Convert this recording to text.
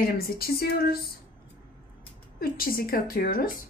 Yerimizi çiziyoruz. 3 çizik atıyoruz.